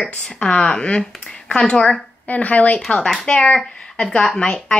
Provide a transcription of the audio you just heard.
Contour and highlight palette back there. I've got my